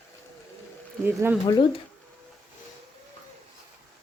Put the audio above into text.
দিয়ে দিলাম হলুদ।